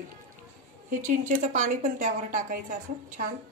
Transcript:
हे चिंचेचं पाणी पण त्यावर टाकायचं असं छान.